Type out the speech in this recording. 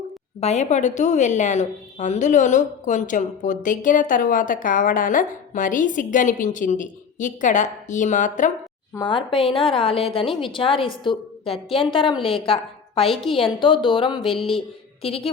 భయపడుతూ వెళ్ళాను. అందులోనూ కొంచెం పొద్దెక్కిన తరువాత కావడాన మరీ సిగ్గనిపించింది. ఇక్కడ ఈ మాత్రం మార్పయినా రాలేదని విచారిస్తూ గత్యంతరం లేక పైకి ఎంతో దూరం వెళ్ళి తిరిగి.